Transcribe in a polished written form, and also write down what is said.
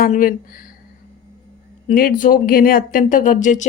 जाणवेल. नीट झोप घेणे अत्यंत गरजेचे.